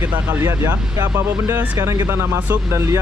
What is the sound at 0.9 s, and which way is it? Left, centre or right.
Speech, right.